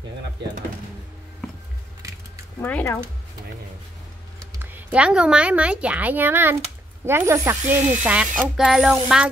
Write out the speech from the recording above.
Gắn cái nắp trên thôi. Máy đâu? Máy này. Gắn vô máy, máy chạy nha mấy anh. Gắn vô sạc riêng thì sạc ok luôn. Bao.